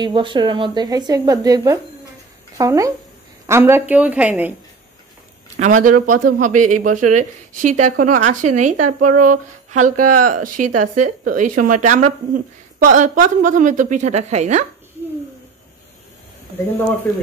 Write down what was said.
এই বছরের মধ্যে খাইছো একবার, দু একবার? খাও নাই? আমরা কেউই খাই নাই, আমাদেরও প্রথম হবে এই বছরে। শীত এখনো আসে নাই, তারপরও হালকা শীত আছে, তো এই সময়টা আমরা প্রথম প্রথমে তো পিঠাটা খাই না। এটা কিন্তু আমার।